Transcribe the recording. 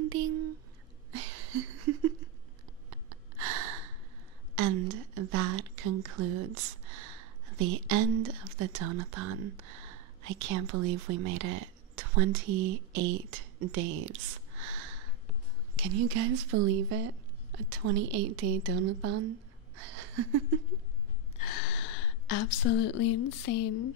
Ding. And that concludes the end of the Donathon. I can't believe we made it 28 days. Can you guys believe it? A 28-day donathon? Absolutely insane.